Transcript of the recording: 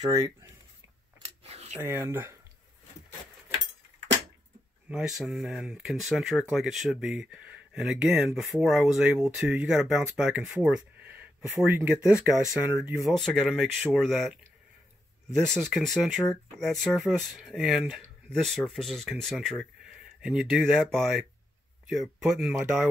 Straight and nice and concentric like it should be. And again, before I was able to, you got to bounce back and forth. Before you can get this guy centered, you've also got to make sure that this is concentric, that surface, and this surface is concentric. And you do that by putting my die.